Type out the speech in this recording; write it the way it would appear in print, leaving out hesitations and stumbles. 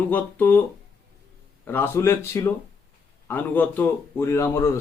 আনুগত্য রাসূলের ছিল, আনুগত্য উলিল আমরের।